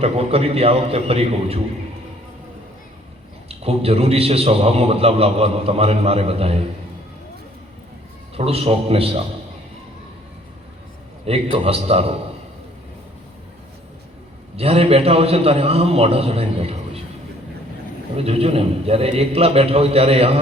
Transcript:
ટકોર કરી હતી, આ વખતે ફરી કહું છું, ખૂબ જરૂરી છે સ્વભાવમાં બદલાવ લાવવાનો. તમારે ને મારે બધાએ થોડું સોફ્ટનેસ રાખો. એક તો હસતા રહો. જ્યારે બેઠા હોય છે ને ત્યારે આમ મોઢા ચડાવીને બેઠા હોય છે. તમે જોજો ને, જ્યારે એકલા બેઠા હોય ત્યારે આમ.